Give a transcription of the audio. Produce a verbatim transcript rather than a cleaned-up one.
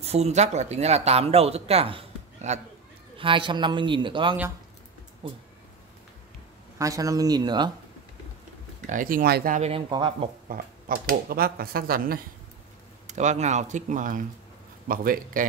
Full rắc là tính ra là tám đầu tất cả là hai trăm năm mươi nghìn nữa các bác nhá. Ui, hai trăm năm mươi nghìn nữa. Đấy, thì ngoài ra bên em có bọc bọc hộ các bác cả xác rắn này. Các bác nào thích mà bảo vệ cái.